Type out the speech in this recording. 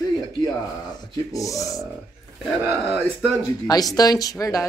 Sim, aqui era stand de... A estante, verdade.